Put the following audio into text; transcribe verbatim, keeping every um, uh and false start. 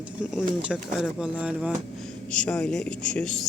Oyuncak arabalar var. Şöyle üç yüz.